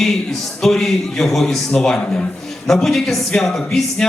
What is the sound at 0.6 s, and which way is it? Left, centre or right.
Speech, centre.